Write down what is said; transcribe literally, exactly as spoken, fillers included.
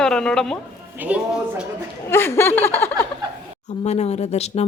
ಅವರ ನೋಡಮ್ಮ. ಅಮ್ಮನವರ ದರ್ಶನ.